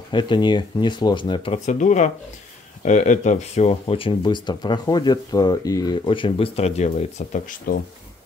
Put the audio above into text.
Это несложная процедура. Это все очень быстро проходит и очень быстро делается. Так что.